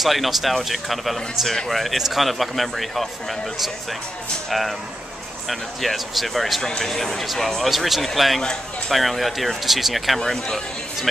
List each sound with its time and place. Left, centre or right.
0.0 s a man's voice: centre
6.6 s a man's voice: centre
8.4 s speech: centre
8.9 s a man's voice: centre